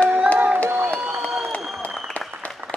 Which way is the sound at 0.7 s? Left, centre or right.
Right.